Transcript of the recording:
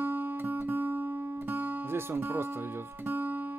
Здесь он просто идет.